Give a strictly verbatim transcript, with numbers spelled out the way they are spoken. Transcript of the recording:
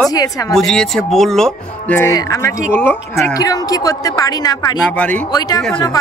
বুঝিয়েছে, বললো যে আমরা ঠিক বললো যে কিরম কি করতে পারি না পারি না পারি, ওইটা কোনো।